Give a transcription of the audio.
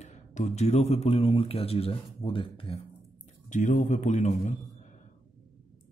तो zero of A polynomial क्या चीज़ है वो देखते हैं। Zero of a polynomial.